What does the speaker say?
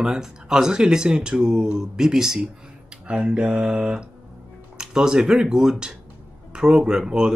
Month, I was actually listening to BBC, and there was a very good program, or